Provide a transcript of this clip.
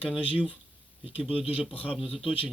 Ножів, які були дуже похабно заточені.